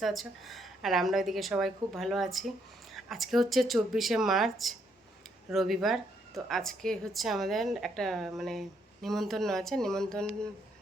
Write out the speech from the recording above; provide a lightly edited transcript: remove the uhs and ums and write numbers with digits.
আছো। আর আমরা ওইদিকে সবাই খুব ভালো আছি। আজকে হচ্ছে 24শে মার্চ রবিবার। তো আজকে হচ্ছে আমাদের একটা মানে নিমন্ত্রণ আছে, নিমন্ত্রণ।